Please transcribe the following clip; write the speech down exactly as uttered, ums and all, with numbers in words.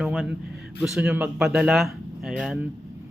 Gusto nyo magpadala, ayan.